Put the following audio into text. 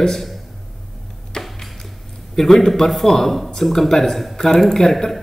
We're going to perform some comparison, current character